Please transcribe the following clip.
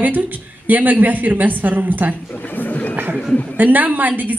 ቤቶች የመግቢያ ፊርማ ያስፈርሙታል። እናም አንድ ጊዜ